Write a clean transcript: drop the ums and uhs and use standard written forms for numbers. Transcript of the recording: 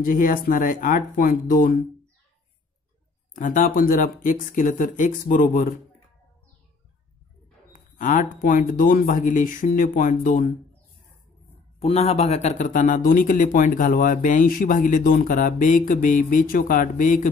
म्हणजे हे असणार आहे 8.2. आता आपण जर एक्स केलं तर एक्स बरोबर 8.2 भागिले 0.2. पुन्हा हा भागाकार करताना दोन्हीकडले पॉईंट घालवा. 82 भागिले 2 करा. बे एक बे, बे चौक 8, बे एक.